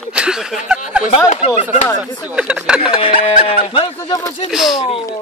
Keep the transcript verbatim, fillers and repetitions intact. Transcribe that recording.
Marco, dai, che stai facendo? Ma lo sto già facendo!